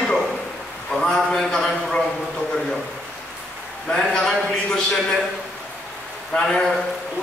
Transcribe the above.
Pwe ngehi men kak en pwurehng pwurodo keriau. Men kak en pwilihdo seme, nan eh